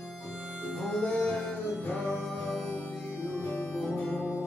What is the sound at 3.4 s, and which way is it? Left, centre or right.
Music, left.